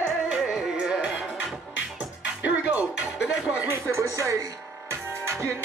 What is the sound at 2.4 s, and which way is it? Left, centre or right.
Music, right.